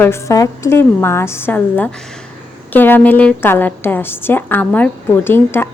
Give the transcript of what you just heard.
Perfectly মাশাআল্লাহ ক্যারামেলের কালারটা আসছে। আমার পুডিংটা।